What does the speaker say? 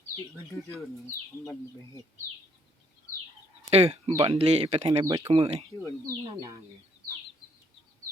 ที่มันซื่อๆ มันไปเฮ็ด เออ บ่อนเละไปทางใดเบิดคุมื้อนี้ ชื่อนั่นน่ะ